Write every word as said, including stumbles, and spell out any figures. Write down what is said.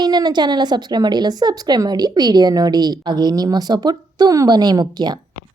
ನನ್ನ channel subscribe ಮಾಡಿ ಇಲ್ಲ, ಸಬ್ಸ್ಕ್ರೈಬ್ ಮಾಡಿ, ವಿಡಿಯೋ ನೋಡಿ. ಹಾಗೆ ನಿಮ್ಮ ಸಪೋರ್ಟ್ ತುಂಬಾ ಮುಖ್ಯ.